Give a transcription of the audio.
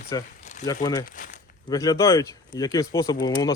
Як вони виглядають і яким способом у нас.